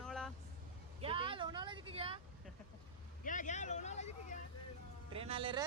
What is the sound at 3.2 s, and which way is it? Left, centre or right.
Speech, left.